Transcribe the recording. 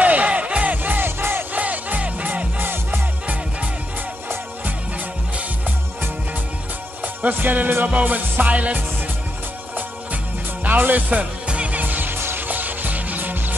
Let's get a little moment silence. Now listen.